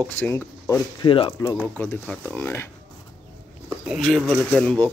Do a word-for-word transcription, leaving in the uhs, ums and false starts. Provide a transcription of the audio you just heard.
Unboxing और फिर आप लोगों को दिखाता हूँ मैं। ये बल्कि अनबॉक्स।